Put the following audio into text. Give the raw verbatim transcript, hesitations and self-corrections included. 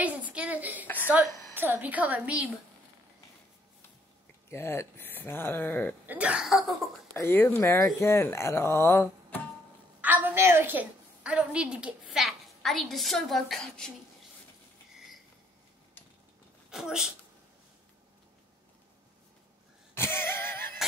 It's gonna start to become a meme. Get fatter. No. Are you American at all? I'm American. I don't need to get fat. I need to serve our country. Push.